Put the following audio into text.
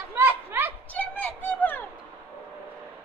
Ce mergi, bă?